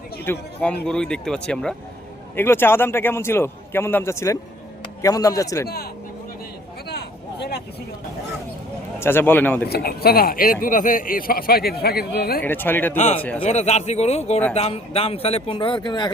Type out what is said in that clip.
একটু কম গরুই দেখতে পাচ্ছি আমরা। এগুলো চা দামটা কেমন ছিল? কেমন দাম চাচ্ছিলেন? কেমন দাম চাচ্ছিলেন চাচা বলেন আমাদেরকে। চাচা, এর দুধ আছে এই 6 কেজি, 6 কেজি দুধ আছে। এটা 6 লিটার দুধ আছে, আচ্ছা। গরুটা জার্সি গরু, গরুর দাম চালে 15,000, কিন্তু 1।